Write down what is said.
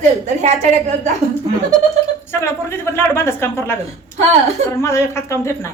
असेल तर ह्या चढ्याकडे जा. सगळं करून देते, पण लाडू बांधाच काम करावं लागेल. कारण माझा एक हात काम देत नाही.